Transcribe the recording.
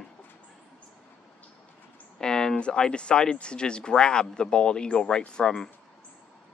And I decided to just grab the bald eagle right from